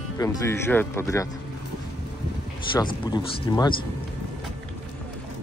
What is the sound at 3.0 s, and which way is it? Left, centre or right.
Speech, centre.